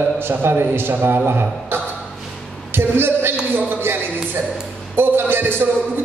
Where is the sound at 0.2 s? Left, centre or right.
Right.